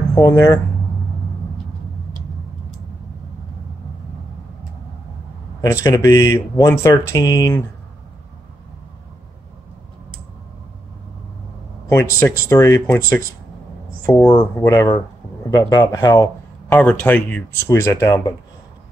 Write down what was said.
On there. And it's going to be 113.63, 0.64, whatever, about however tight you squeeze that down. But